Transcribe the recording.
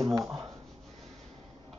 も。